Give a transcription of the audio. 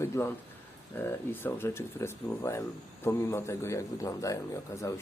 Wygląd i są rzeczy, które spróbowałem pomimo tego, jak wyglądają i okazały